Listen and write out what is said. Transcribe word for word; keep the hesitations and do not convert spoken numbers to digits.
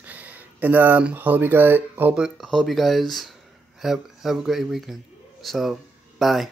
And um, hope you guys hope hope you guys have have a great weekend. So, bye.